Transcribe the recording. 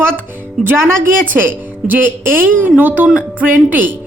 জানা গিয়েছে যে এই নতুন ট্রেনটি